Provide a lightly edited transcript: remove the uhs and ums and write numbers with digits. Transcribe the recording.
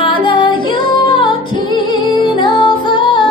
Father, you are King over.